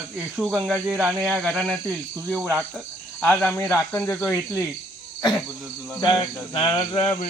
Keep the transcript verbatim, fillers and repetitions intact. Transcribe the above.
येशू गंगाजी राणे या घराण्यातील तुझी राख आज आम्ही राखण देतो इथली. त्या नारळाचा.